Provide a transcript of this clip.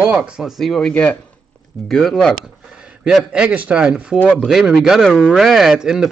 Box. Let's see what we get. Good luck. We have Eggestein for Bremen. We got a red in the